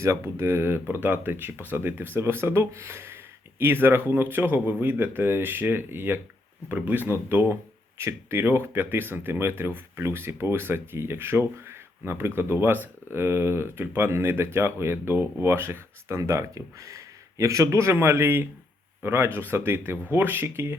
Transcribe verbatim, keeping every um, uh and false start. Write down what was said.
Буде продати чи посадити в себе в саду. І за рахунок цього ви вийдете ще як приблизно до чотирьох-п'яти сантиметрів в плюсі по висоті, якщо, наприклад, у вас е, тюльпан не дотягує до ваших стандартів. Якщо дуже малі, раджу садити в горщики.